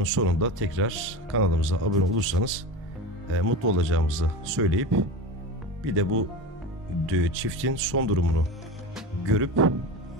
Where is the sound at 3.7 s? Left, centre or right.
Right.